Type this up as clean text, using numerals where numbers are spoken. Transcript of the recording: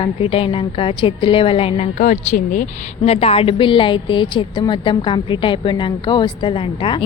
Complete అయినాక, చెత్త level అయినాక వచ్చింది. ఇంకా థర్డ్ బిల్ అయితే చెత్త మొత్తం కంప్లీట్ అయిపోయినాక వస్తుందంట.